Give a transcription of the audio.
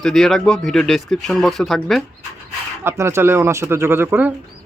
দিয়ে রাখবো, video description বক্সে থাকবে। আপনারা চাইলে ওনার সাথে যোগাযোগ করে।